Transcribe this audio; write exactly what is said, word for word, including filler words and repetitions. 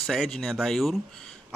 Sede, né, da Euro.